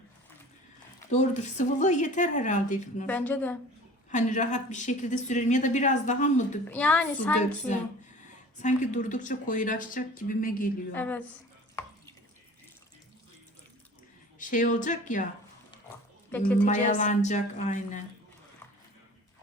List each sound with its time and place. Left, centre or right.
1.1 s a woman's voice: centre
3.1 s a woman's voice: centre
4.1 s a woman's voice: centre
6.7 s a woman's voice: centre
8.5 s a woman's voice: left
10.9 s a woman's voice: centre
14.3 s a woman's voice: left
16.6 s a woman's voice: left